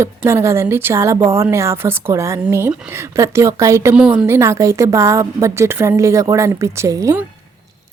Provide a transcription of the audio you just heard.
చెప్తున్నాను కదండి, చాలా బాగున్నాయి ఆఫర్స్ కూడా అన్నీ. ప్రతి ఒక్క ఐటము ఉంది. నాకైతే బాగా బడ్జెట్ ఫ్రెండ్లీగా కూడా అనిపించాయి.